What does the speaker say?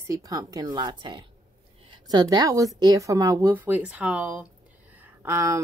Pumpkin Latte. So that was it for my WolfWicks haul.